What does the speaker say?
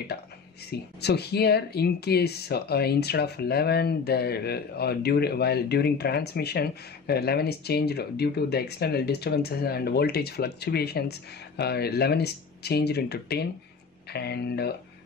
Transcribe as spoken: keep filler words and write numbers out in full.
See, so here in case uh, instead of eleven, the uh, during while during transmission uh, eleven is changed due to the external disturbances and voltage fluctuations, uh, eleven is changed into ten, and uh,